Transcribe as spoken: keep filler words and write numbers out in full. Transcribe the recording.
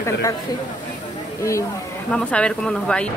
El taxi y vamos a ver cómo nos va a ir.